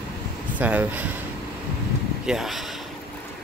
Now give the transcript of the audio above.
So, yeah.